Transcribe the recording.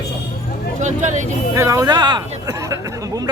চল চল, এই যে। এই বাবুদা।